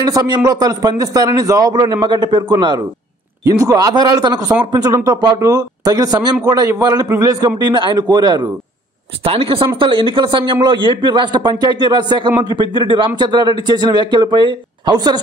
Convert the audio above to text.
సమయంలో తాను స్పందిస్తానని జవాబులో నిమ్మగడ్డ పేర్కొన్నారు. ఇందుకు ఆధారాలు తనకు సమర్పించడంతో పాటు తగిన సమయం కూడా ఇవ్వాలని ప్రివిలేజ్ కమిటీని ఆయన కోరారు. స్థానిక సంస్థల ఎన్నికల సమయంలో ఏపీ రాష్ట్ర పంచాయతీరాజ్ శాఖ మంత్రి పెద్దిరెడ్డి రామచంద్రారెడ్డి చేసిన వ్యాఖ్యలపై హౌస్ అరెస్ట్.